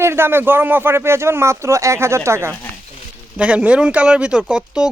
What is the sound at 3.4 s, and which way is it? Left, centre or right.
Speech, right.